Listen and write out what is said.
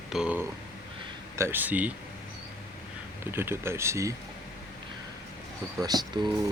Untuk Type C, untuk cucuk Type C. Lepas tu.